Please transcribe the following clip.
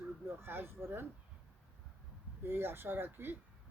বিভিন্ন কাজ করেন, এই আশা রাখি।